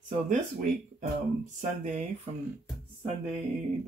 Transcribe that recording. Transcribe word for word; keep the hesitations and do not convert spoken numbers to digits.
So this week, um, Sunday, from Sunday